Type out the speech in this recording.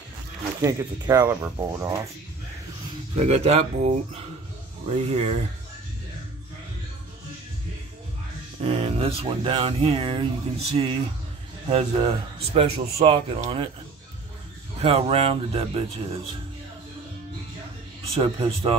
I can't get the caliper bolt off. So I got that bolt right here. And this one down here, you can see, has a special socket on it. Look how rounded that bitch is. So pissed off.